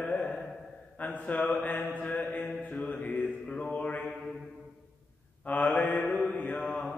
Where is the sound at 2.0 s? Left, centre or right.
Left.